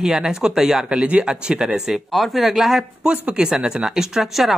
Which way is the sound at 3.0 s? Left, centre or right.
Right.